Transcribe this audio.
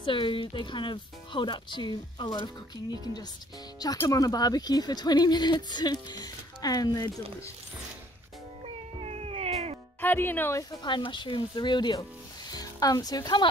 So they kind of hold up to a lot of cooking. You can just chuck them on a barbecue for 20 minutes and they're delicious. How do you know if a pine mushroom's the real deal? So you come up